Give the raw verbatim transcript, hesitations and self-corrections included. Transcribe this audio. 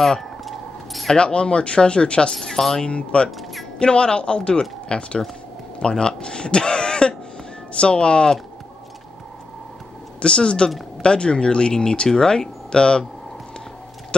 Uh, I got one more treasure chest to find, but you know what? I'll, I'll do it after. Why not? So, uh, this is the bedroom you're leading me to, right? The